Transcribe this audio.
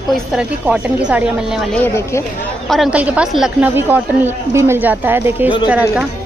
आपको इस तरह की कॉटन की साड़ियाँ मिलने वाली है, ये देखिए। और अंकल के पास लखनवी कॉटन भी मिल जाता है, देखिए इस तरह का।